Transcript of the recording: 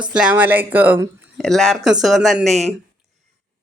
അസ്സലാമു അലൈക്കും. എല്ലാവർക്കും സുഖം തന്നെ?